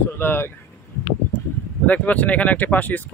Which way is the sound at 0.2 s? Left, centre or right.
Left.